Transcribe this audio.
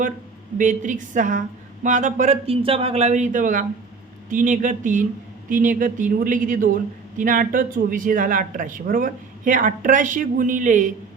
बेत्रिक सहा. मग आता परत तीनचा भाग लावेल इथं बघा, तीन एक तीन, तीन एक तीन, उरले किती? दोन. तीन आठ 24, हे झालं 1800, बरोबर. हे 1800 गुणिले.